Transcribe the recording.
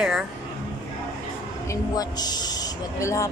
And watch what will happen.